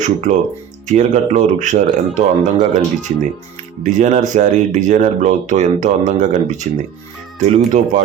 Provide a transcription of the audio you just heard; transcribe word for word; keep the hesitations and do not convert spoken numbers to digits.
షూట్లో చీరకట్లో రుక్సార్ ఎంతో అందంగా కనిపించింది. డిజైనర్ శారీ, డిజైనర్ బ్లౌజ్తో ఎంతో అందంగా కనిపించింది. తెలుగుతో పాటు.